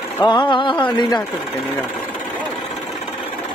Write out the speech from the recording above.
Aha, aha, nîna te bike, nîna te.